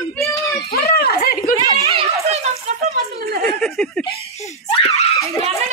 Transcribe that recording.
எங்க அண்ணன்.